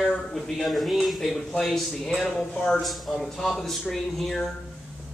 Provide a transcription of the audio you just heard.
Would be underneath. They would place the animal parts on the top of the screen here.